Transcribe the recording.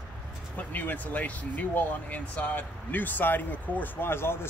Put new insulation, new wall on the inside, new siding, of course. Why is all this